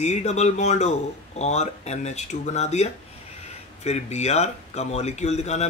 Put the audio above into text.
C double bond O और NH2 बना दिया। फिर Br का मॉलिक्यूल दिखाना।